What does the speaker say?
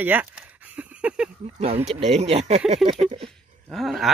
Vậy. Mà chích điện vậy. Đó, ở.